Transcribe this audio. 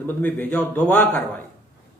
में भेजा और दुआ करवाई।